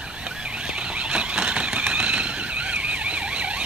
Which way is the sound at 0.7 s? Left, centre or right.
Right.